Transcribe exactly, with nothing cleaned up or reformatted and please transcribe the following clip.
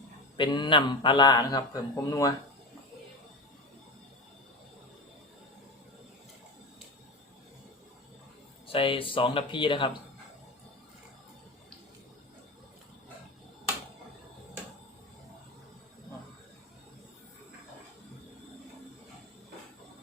เป็นน้ำปลาร้านะครับ เพิ่มความนัว ใส่สองทัพพีนะครับ